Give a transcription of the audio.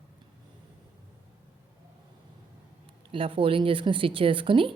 ఇలా ఫోల్డింగ్ చేసుకుని స్టిచ్ చేసుకుని.